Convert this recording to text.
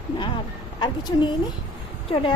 আর কিছু নিইনি, চলে।